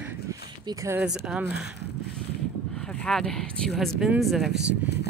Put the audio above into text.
Because I've had two husbands that I've